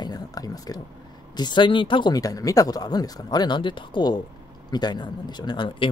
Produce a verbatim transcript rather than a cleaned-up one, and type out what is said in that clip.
いなのありますけど、実際にタコみたいなの見たことあるんですかね。あれなんでタコみたいななんでしょうね。あの、